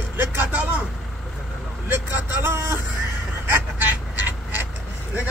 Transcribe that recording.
Les Catalans. Les Catalans.